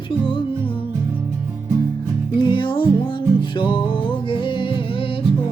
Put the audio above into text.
죽은 영원 속에서.